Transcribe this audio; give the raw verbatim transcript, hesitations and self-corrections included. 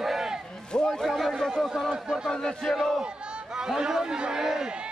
Hoy que abren gozosas las puertas del cielo, al gran Israel.